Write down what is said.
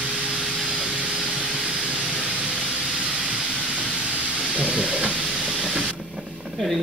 Okay.